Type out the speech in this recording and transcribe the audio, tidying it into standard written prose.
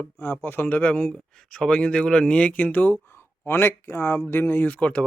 পছন্দ হবে এবং সবাই কিন্তু এগুলো নিয়ে কিন্তু অনেক দিন ইউজ করতে পারবে।